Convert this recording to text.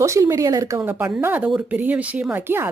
Social மீடியால இருக்கவங்க பண்ணா அதை ஒரு பெரிய விஷயமாக்கி.